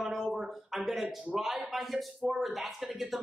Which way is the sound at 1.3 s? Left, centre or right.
Centre.